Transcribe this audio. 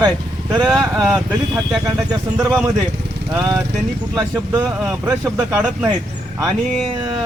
आहेत. तर दलित हत्याकांडाच्या संदर्भामध्ये त्यांनी कुठला शब्द, शब्द काढत नाहीत आणि.